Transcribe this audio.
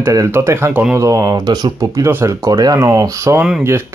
Del Tottenham con uno de sus pupilos, el coreano Son, y es